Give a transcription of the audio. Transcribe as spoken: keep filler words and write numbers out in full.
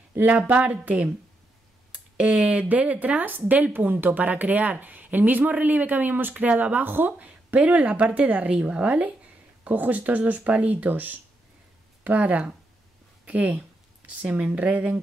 La parte eh, de detrás del punto para crear el mismo relieve que habíamos creado abajo, pero en la parte de arriba, ¿vale? Cojo estos dos palitos para que se me enreden.